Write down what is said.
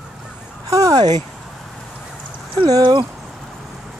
Hi. Hello.